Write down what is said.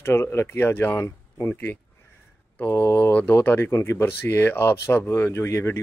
रकिया जान उनकी, तो 2 तारीख उनकी बरसी है। आप सब जो ये वीडियो।